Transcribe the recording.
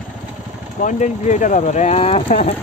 Content क्रिएटरहरू यहाँ।